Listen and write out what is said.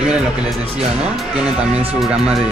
Miren lo que les decía, ¿no? Tienen también su gama de